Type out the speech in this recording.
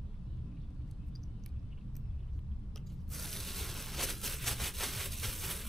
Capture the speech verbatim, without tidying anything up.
(no speech)